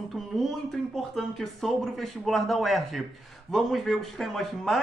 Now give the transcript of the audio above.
Muito importante sobre o vestibular da UERJ. Vamos ver os temas mais